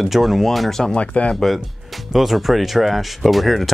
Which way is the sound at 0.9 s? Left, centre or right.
Left.